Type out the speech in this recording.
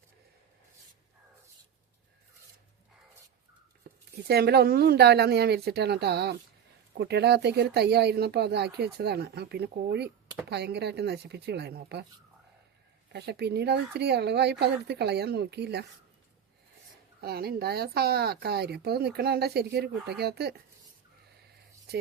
ഈ ചേമ്പിലൊന്നും ഉണ്ടാവില്ല എന്ന് ഞാൻ വിചാരിച്ചിട്ടാണ് കേട്ടോ. ആ കുട്ടിയുടെ അകത്തേക്ക് ഒരു തയ്യായിരുന്നപ്പോൾ അത് ആക്കി വെച്ചതാണ്. പിന്നെ കോഴി ഭയങ്കരമായിട്ട് നശിപ്പിച്ച് കളയണം. അപ്പം പക്ഷെ പിന്നീട് അത് ഇച്ചിരി അളവായപ്പോൾ അതെടുത്ത് കളയാൻ നോക്കിയില്ല. അതാണ് ഉണ്ടായ കാര്യം. അപ്പോൾ അത് നിൽക്കണ കണ്ടാൽ ശരിക്കും ഒരു കുട്ടയ്ക്കകത്ത്.